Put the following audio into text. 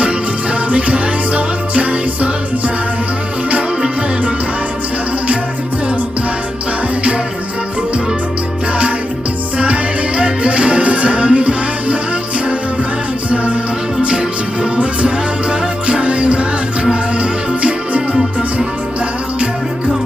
ที่เธอไม่เคยสนใจสนใจ เขาไม่เคยมองผ่านเธอที่เธอมองผ่านไป จะพูดมันไม่ได้สายเหลือเกินเธอไม่รักรักเธอรักเธอเจ็บที่รู้ว่าเธอรักใครรักใครที่จริงแล้วคง